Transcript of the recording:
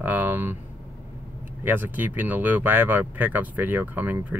I guess I'll keep you in the loop. I have a pickups video coming pretty